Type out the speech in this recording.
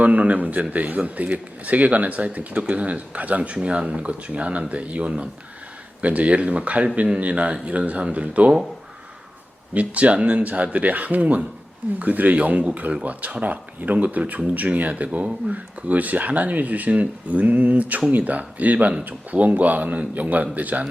이원론의 문제인데 이건 되게 세계관에서 하여튼 기독교에서 가장 중요한 것 중에 하나인데 이원론. 그러니까 이제 예를 들면 칼빈이나 이런 사람들도 믿지 않는 자들의 학문, 그들의 연구 결과, 철학 이런 것들을 존중해야 되고 그것이 하나님이 주신 은총이다. 일반 은총, 구원과는 연관되지 않은.